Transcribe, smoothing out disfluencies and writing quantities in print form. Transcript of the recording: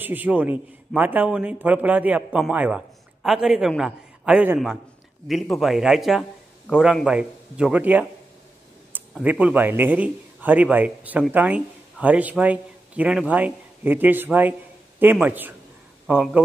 શિશુઓની માતાઓને ફળફળાદી આપવામાં આવ્યા. આ કાર્યક્રમના આયોજનમાં દિલીપભાઈ રાયચા, ગૌરાંગભાઈ જોગટિયા, વિપુલભાઈ લહેરી, હરિભાઈ સંગતાણી, હરેશભાઈ, કિરણભાઈ, હિતેશભાઈ તેમજ